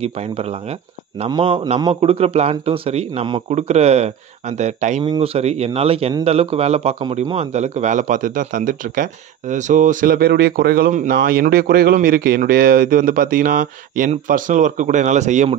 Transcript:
பயன்பெறலாங்க. நம்ம கொடுக்குற பிளான்ட்டும் சரி, நம்ம கொடுக்குற அந்த டைமிங்கும் சரி, என்னால் எந்த அளவுக்கு வேலை பார்க்க முடியுமோ அந்த அளவுக்கு வேலை பார்த்துட்டு தான் தந்துட்டுருக்கேன். ஸோ சில பேருடைய குறைகளும், நான் என்னுடைய குறைகளும் இருக்குது. என்னுடைய இது வந்து பார்த்திங்கன்னா என் பர்சனல் ஒர்க்கு கூட என்னால் செய்ய முடியும்.